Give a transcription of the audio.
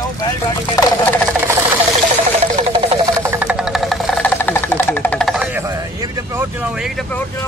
बैलगाड़ी। एक डब्बे और चलाओ, एक डब्बे और चलाओ।